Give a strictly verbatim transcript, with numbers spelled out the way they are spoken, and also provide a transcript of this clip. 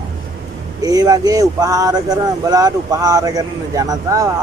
ඒ වගේ උපහාර කරන උඹලාට උපහාර කරන ජනතාව.